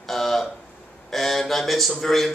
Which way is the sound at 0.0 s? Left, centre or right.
Centre.